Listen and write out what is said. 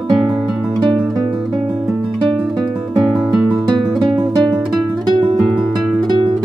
(no speech)